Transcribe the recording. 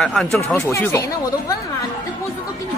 按正常手续走。谁呢？我都问了，你这公司都给你。